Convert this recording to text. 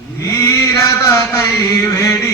ധീരത കൈവെടി.